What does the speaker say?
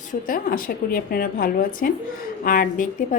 শ্রোতা, আশা করি আপনারা ভালো আছেন। আর দেখতে